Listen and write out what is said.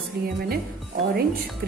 लिए मैंने ऑरेंज।